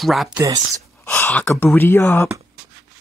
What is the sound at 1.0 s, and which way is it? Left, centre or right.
Speech, centre.